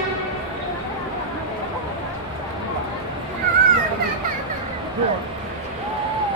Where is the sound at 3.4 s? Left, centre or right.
Right.